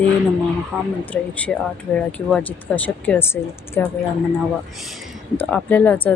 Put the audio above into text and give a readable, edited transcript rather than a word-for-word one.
नमः हा मंत्र 108 वेळा किंवा जितका शक्य असेल तितक्या वेळा म्हणावा. आपल्याला जर.